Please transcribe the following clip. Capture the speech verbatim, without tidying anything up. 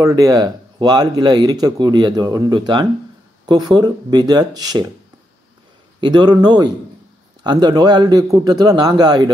உங்களுடைய வாழ்க்கையில் இருக்கக்கூடியது ஒன்று தான் குஃபுர், பிதத், ஷிர்க். இது ஒரு நோய். அந்த நோயாளியுடைய கூட்டத்தில் நாங்கள் ஆகிட.